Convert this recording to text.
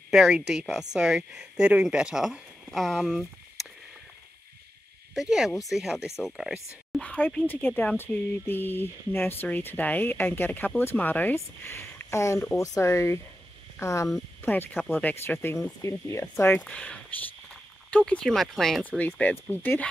buried deeper, so they're doing better. But yeah, we'll see how this all goes. I'm hoping to get down to the nursery today and get a couple of tomatoes and also plant a couple of extra things in here. So talk you through my plans for these beds. We did